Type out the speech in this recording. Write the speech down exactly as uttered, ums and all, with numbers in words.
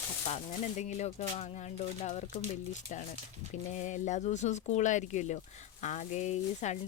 അപ്പം അങ്ങനെ എന്തെങ്കിലുമൊക്കെ വാങ്ങാണ്ടുകൊണ്ട് അവർക്കും വലിയ ഇഷ്ടമാണ്. പിന്നെ എല്ലാ ദിവസവും സ്കൂളായിരിക്കുമല്ലോ, ആകെ ഈ സൺഡേ.